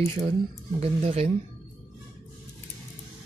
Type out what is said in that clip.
Maganda rin.